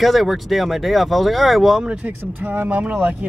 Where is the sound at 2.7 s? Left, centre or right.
Centre.